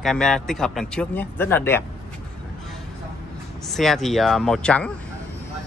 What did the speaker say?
Camera tích hợp đằng trước nhé, rất là đẹp. Xe thì màu trắng.